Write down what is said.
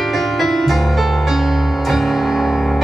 (no speech)